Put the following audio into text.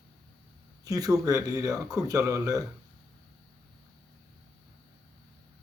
ကြီးစိုးခဲ့သေးတယ်အခုကျတော့လဲ။